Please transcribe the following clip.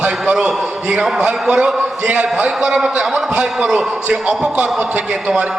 ভয় করো, এরকম ভয় করো যে ভয় করার মতো এমন ভয় করো, সে অপকর্ম থেকে তোমার।